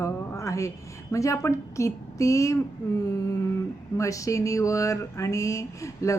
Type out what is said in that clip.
आहे. म्हणजे आपण किती मशिनीवर आणि.